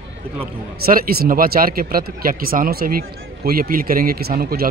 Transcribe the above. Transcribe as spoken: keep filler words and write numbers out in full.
उपलब्ध होगा। सर, इस नवाचार के प्रति क्या किसानों से भी कोई अपील करेंगे, किसानों को?